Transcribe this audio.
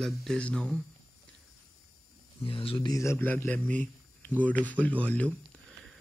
Plug this now. Yeah, so these are plugged. Let me go to full volume.